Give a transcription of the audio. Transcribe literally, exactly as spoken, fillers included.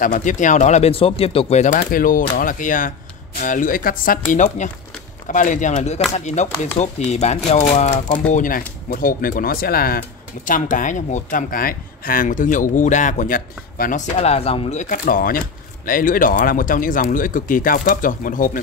Sản phẩm tiếp theo đó là bên shop tiếp tục về cho bác cái lô đó là cái à, lưỡi cắt sắt inox nhá. Các bác lên cho em là lưỡi cắt sắt inox, bên shop thì bán theo combo như này. Một hộp này của nó sẽ là một trăm cái nhá, một trăm cái, hàng của thương hiệu Guda của Nhật, và nó sẽ là dòng lưỡi cắt đỏ nhá. Đấy, lưỡi đỏ là một trong những dòng lưỡi cực kỳ cao cấp rồi. Một hộp này.